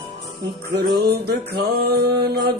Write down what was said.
Kırıldı kanadım.